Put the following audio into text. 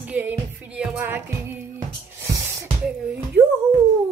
Game video maken. Joehoe!